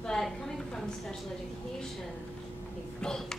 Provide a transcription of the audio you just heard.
But coming from special education, I think.